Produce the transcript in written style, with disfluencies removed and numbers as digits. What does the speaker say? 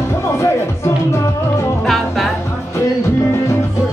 Come on, say it. So long. Bye bye. I can't hear you.